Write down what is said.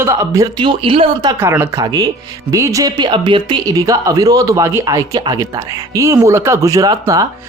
ಅಭ್ಯರ್ಥಿಯೂ ಇಲ್ಲದಂತ ಕಾರಣಕ್ಕಾಗಿ ಬಿಜೆಪಿ ಅಭ್ಯರ್ಥಿ ಇದೀಗ ಅವಿರೋಧವಾಗಿ ಆಯ್ಕೆ ಆಗಿದ್ದಾರೆ. ಈ ಮೂಲಕ ಗುಜರಾತ್ನ